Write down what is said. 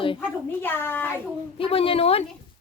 ผ้าถุงนิยาย พี่บุญยนุช